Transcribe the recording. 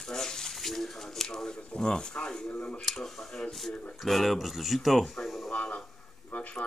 No. Tulele je obrazložitev.